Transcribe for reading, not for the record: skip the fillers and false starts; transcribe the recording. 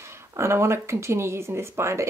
And I want to continue using this binder.